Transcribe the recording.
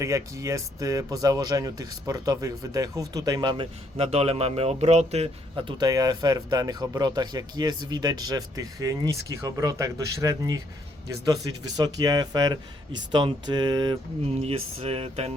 Jaki jest po założeniu tych sportowych wydechów. Tutaj mamy, na dole mamy obroty, a tutaj AFR w danych obrotach jaki jest. Widać, że w tych niskich obrotach do średnich jest dosyć wysoki AFR i stąd jest ten